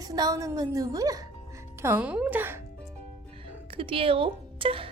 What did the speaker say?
나오는 건 누구야? 경자. 그 뒤에 옥자.